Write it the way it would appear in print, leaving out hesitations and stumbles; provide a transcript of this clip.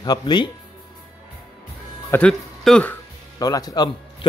Hợp lý. Và thứ tư đó là chất âm.